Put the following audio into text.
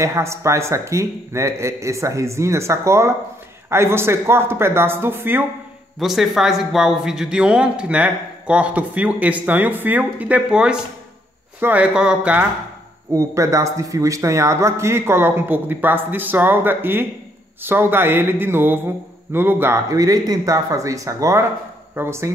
É raspar isso aqui, né? Essa resina, essa cola. Aí você corta o pedaço do fio, você faz igual o vídeo de ontem, né? Corta o fio, estanha o fio e depois só é colocar o pedaço de fio estanhado aqui, coloca um pouco de pasta de solda e solda ele de novo no lugar. Eu irei tentar fazer isso agora para você.